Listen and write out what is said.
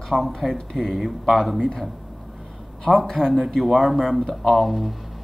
Competitive badminton. How can the development of